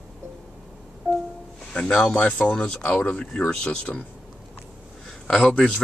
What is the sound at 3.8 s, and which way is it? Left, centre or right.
Speech, left.